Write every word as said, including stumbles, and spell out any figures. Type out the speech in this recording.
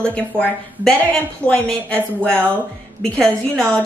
Looking for better employment as well, because, you know,